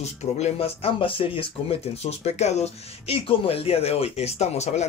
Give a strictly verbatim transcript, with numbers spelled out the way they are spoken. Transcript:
Sus problemas, ambas series cometen sus pecados y como el día de hoy estamos hablando